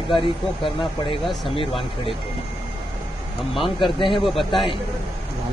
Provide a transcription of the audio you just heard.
को करना पड़ेगा समीर वानखेड़े को। हम मांग करते हैं वो बताएं।